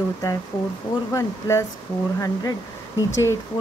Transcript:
होता है 441 प्लस 400, नीचे 84।